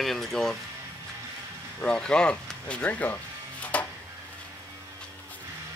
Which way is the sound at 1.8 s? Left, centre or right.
Centre.